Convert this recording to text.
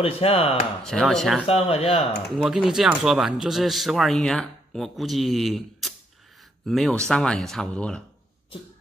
我的钱啊！想要钱 3万块钱啊！我跟你这样说吧，你就这10块银元，我估计没有3万也差不多了。这。